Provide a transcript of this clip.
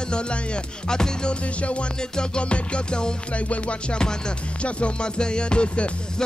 No lie. I tell you this, you want it to go make your sound fly. Well, watch your man. Just some say you this.